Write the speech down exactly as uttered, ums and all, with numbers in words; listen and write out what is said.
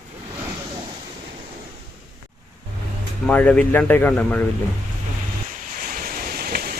മഴവില്ലുണ്ടേക്കാണ്, മഴവില്ല്.